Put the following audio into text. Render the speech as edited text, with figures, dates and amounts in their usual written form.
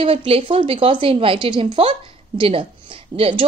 They were playful because they invited him for dinner. जो